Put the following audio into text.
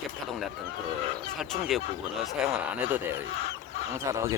파동났던 그 살충제 부분을 사용을 안 해도 돼요. 황사를 하게.